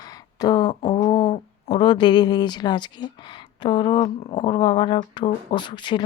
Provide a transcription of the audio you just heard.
তো ওরও দেরি হয়ে গেছিলো আজকে। তো ওর বাবারও একটু অসুখ ছিল।